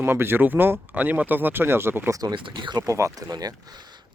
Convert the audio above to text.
Ma być równo, a nie ma to znaczenia, że po prostu on jest taki chropowaty, no nie?